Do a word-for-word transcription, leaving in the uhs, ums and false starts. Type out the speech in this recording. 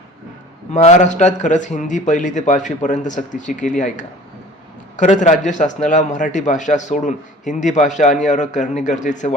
महाराष्ट्रात खरंच हिंदी पहिली ते पाचवीपर्यंत सक्तीची केली आहे का? खरंच राज्य शासनाला मराठी भाषा सोडून हिंदी भाषा अनिवार्य करणे गरजेचं?